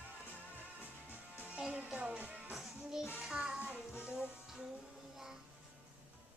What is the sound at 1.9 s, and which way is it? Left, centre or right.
Music, right.